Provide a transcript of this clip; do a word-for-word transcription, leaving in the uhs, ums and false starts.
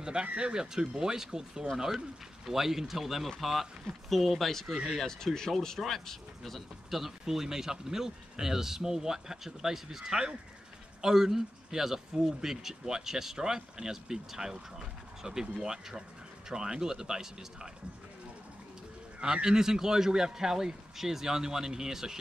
The back there, we have two boys called Thor and Odin. The way you can tell them apart, Thor basically he has two shoulder stripes, doesn't doesn't fully meet up in the middle, and he has a small white patch at the base of his tail. Odin, he has a full big white chest stripe, and he has a big tail triangle, so a big white tri triangle at the base of his tail. Um, in this enclosure we have Callie. She is the only one in here, so she